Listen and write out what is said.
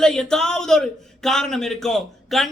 ஏதாவது ஒரு காரணம் இருக்கும்.